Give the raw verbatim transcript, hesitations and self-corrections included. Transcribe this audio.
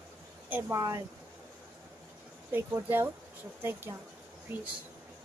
And my Big Cordell. So thank y'all. Peace.